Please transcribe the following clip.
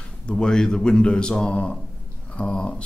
The way the windows are